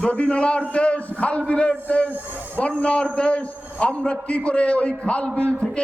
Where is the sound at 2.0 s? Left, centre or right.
Right.